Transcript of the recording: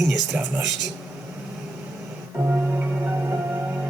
I niestrawność.